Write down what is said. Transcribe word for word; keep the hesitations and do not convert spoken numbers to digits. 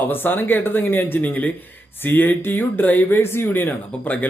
അവസാനം കേട്ടത് എങ്ങനെയാണെന്ന് വെച്ചിട്ടുണ്ടെങ്കിൽ C I T U drivers യൂണിയനാണ്. അപ്പൊ പ്രഗത്ഭ.